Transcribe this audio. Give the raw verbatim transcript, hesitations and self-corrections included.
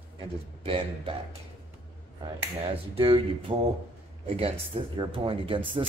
and just bend back. All right, and as you do, you pull against this, you're pulling against this.